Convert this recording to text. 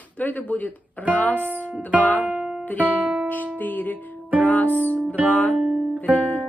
То это будет раз, два, три, четыре, раз, два, три,